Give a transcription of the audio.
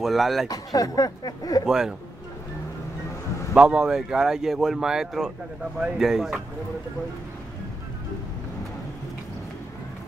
Volar la chichigua. Bueno, vamos a ver que ahora llegó el maestro Jason.